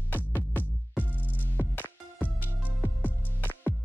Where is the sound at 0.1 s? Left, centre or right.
Left.